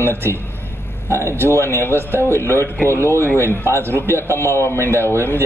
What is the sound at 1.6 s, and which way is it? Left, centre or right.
Speech, right.